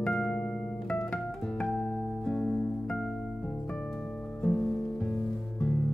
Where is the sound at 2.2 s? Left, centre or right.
Centre.